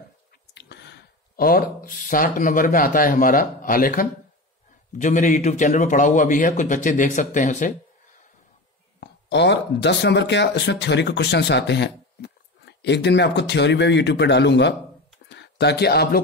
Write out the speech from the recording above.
और 60 नंबर में आता है हमारा आलेखन, जो मेरे यूट्यूब चैनल पर पड़ा हुआ भी है, कुछ बच्चे देख सकते हैं उसे। और 10 नंबर के इसमें थ्योरी के क्वेश्चंस आते हैं। एक दिन मैं आपको थ्योरी भी यूट्यूब पर डालूंगा ताकि आप लोग।